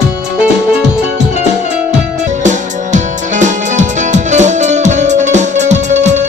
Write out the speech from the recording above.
(no speech)